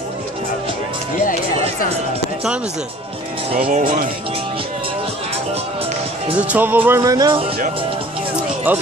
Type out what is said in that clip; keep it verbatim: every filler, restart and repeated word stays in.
Yeah, yeah, that sounds about right. What time is it? twelve oh one. Is it twelve oh one right now? Yep.